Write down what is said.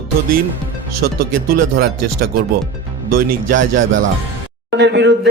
দিন সত্যকে তুলে ধরার চেষ্টা করব। দৈনিক যায় যায় বেলা। বিরুদ্ধে।